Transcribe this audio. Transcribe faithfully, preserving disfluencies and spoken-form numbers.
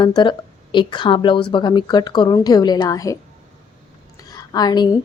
नंतर एक हा ब्लाऊज बघा मी कट करून ठेवलेला आहे आणि.